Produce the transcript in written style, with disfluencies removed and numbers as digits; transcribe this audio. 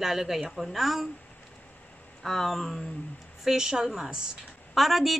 Lalagay ako ng facial mask. Para dito